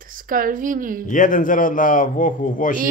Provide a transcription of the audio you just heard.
Scalvini. 1-0 dla Włochów. Włosi.